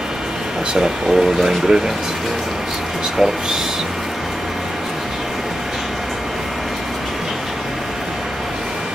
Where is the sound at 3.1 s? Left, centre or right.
Centre.